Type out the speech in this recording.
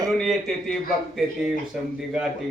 म्हणून येते ती, बघते ती समधी गाठी.